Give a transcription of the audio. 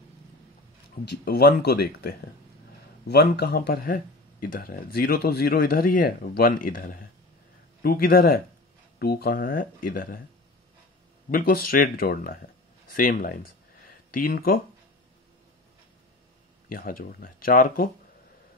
1 को देखते हैं, 1 कहां पर है? इधर है। 0 तो 0 इधर ही है, 1 इधर है। 2 किधर है? 2 कहाँ है? इधर है। बिल्कुल स्ट्रेट जोड़ना है, सेम लाइंस। 3 को यहां जोड़ना है, 4 को।